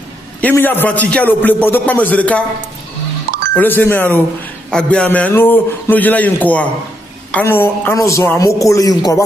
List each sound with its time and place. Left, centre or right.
0.4 s a man's voice: left
3.5 s a man's voice: left
4.6 s a man's voice: centre; by 7.9 s left
7.9 s a man's voice: left